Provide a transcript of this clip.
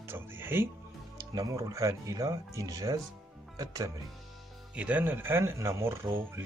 التوضيحي. نمر الآن إلى إنجاز التمرين. إذن الآن نمر.